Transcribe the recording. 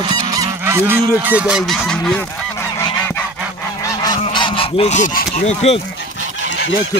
Yeni inek de daldı şimdiye. Bırakın, bırakın. Bırakın.